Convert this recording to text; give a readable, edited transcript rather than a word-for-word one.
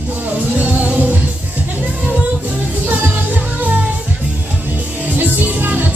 Oh no, and I won't run for my life. And she's got a